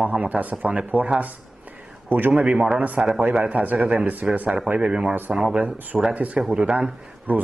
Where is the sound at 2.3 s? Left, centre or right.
Centre.